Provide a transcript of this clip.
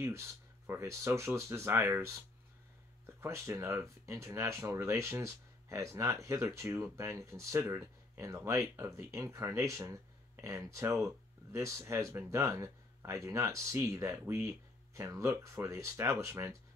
Use for his socialist desires. The question of international relations has not hitherto been considered in the light of the Incarnation, and till this has been done, I do not see that we can look for the establishment